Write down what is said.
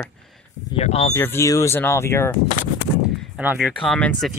all of your views and all of your comments. If